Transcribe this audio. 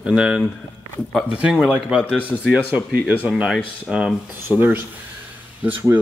And then the thing we like about this is the SOP is a nice, so there's this wheel.